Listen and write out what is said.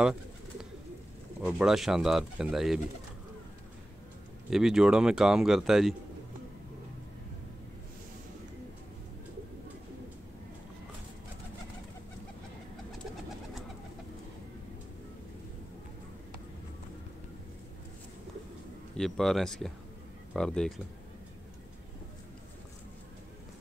और बड़ा शानदार परिंदा है ये भी जोड़ों में काम करता है जी। ये पर हैं इसके, पर देख लें।